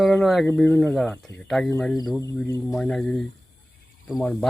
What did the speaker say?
এক বিভিন্ন জায়গা থেকে, টাকিমারি, ধূপগুড়ি, ময়নাগুড়ি, তোমার।